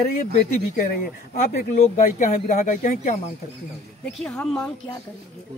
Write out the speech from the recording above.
रही है, बेटी भी कह रही है। आप एक लोक गायिका हैं, बिरहा गायिका हैं, क्या मांग करती हैं? देखिए, हम मांग क्या करेंगे?